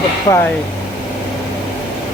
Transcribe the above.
รถไฟ